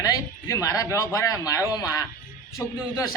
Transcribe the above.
નહીં એટલે મારા ભેળો ફરે, મારો આમ આ સુખ દુઃખ તો.